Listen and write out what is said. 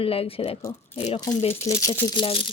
লাগছে দেখো, এইরকম ব্রেসলেটটা ঠিক লাগছে।